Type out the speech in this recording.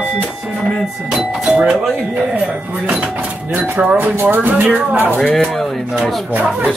In Cinnaminson. Really? Yeah. Near Charlie Marvin? Near, not really nice one. This